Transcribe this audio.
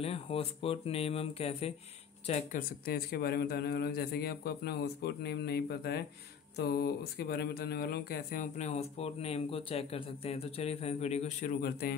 Hotspot name हम कैसे check कर सकते हैं इसके बारे में बताने वाला हूँ। जैसे कि आपको अपना हॉटस्पॉट नेम नहीं पता है तो उसके बारे में बताने वाला हूँ कैसे हम अपने हॉटस्पॉट नेम को चेक कर सकते हैं। तो चलिए फ्रेंड्स वीडियो को शुरू करते हैं।